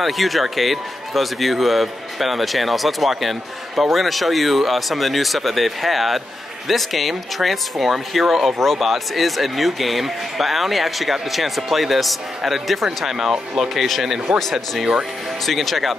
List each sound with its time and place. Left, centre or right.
0.0 s speech: centre
14.3 s speech: right
15.4 s speech: centre